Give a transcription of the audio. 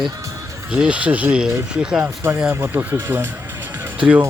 Że jeszcze żyję. Przyjechałem wspaniałym motocyklem Triumph.